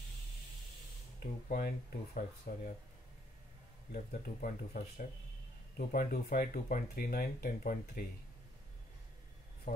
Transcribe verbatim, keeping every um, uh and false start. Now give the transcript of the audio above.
two point two five, sorry, I left the two point two five step. two point two five, two point three nine, ten point three.